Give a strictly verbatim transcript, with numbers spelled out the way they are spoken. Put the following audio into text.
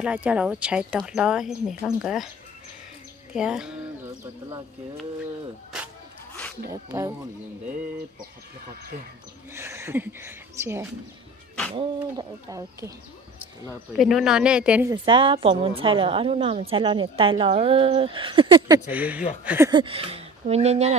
Là cho nó chạy tàu lo này lo cái thế để bao chị đợi bao kia bên nó nó này tên là sao bỏ muốn chạy rồi nó nó mình chạy lo này tay lo mình nhớ nhớ.